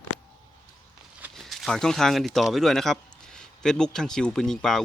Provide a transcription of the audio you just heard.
ฝากช่องทางการติดต่อไปด้วยนะครับ Facebook ช่างคิวปืนยิงปลา